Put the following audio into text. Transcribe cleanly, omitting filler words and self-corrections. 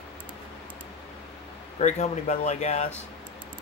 Great company, by the way, guys.